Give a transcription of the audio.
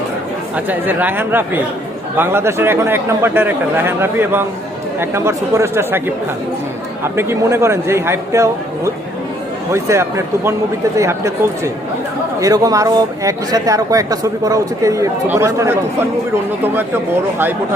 আচ্ছা, এই যে রায়হান রাফি, বাংলাদেশের এখন এক নম্বর ডাইরেক্টর রায়হান রাফি এবং এক নম্বর সুপারস্টার শাকিব খান, আপনি কি মনে করেন যে এই হাইপটা হয়েছে আপনার তুফান মুভিতে, যে হাইপটা চলছে, এরকম আরও একই সাথে আরও কয়েকটা ছবি করা উচিত এই সুপারস্টার আমার মনে হয় এবং তুফান মুভির অন্যতম একটা বড় হাইপ ওঠার।